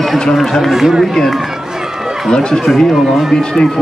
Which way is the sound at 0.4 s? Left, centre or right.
Centre.